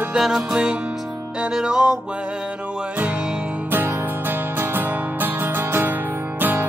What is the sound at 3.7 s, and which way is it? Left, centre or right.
Music, right.